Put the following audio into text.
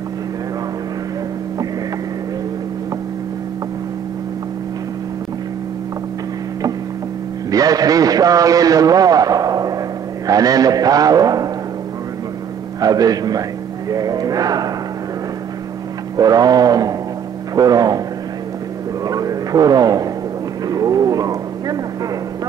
Just be strong in the Lord and in the power of his might. Put on, put on, put on.